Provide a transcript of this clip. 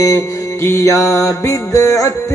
किया बिदअत।